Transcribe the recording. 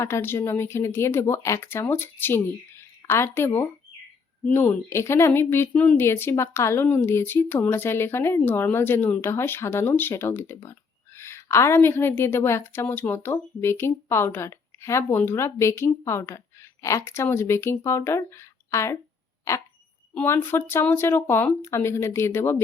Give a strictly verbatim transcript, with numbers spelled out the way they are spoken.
কাটার জন্য আমি এখানে দিয়ে দেব এক চামচ চিনি আর দেব নুন। এখানে আমি বিট নুন দিয়েছি বা কালো নুন দিয়েছি, তোমরা চাইলে এখানে নর্মাল যে নুনটা হয় সাদা নুন সেটাও দিতে পারো। আর আমি এখানে দিয়ে দেবো এক চামচ মতো বেকিং পাউডার। হ্যাঁ বন্ধুরা, বেকিং পাউডার এক চামচ বেকিং পাউডার আর এক ওয়ান ফোর চামচেরও কম আমি এখানে দিয়ে দেবো।